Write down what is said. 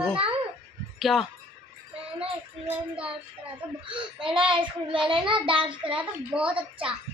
क्या? मैंने स्कूल में डांस करा था, मैंने ना डांस करा था बहुत अच्छा।